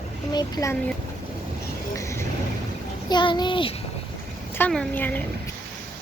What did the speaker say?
Yapmayı planlıyorum. Yani tamam yani.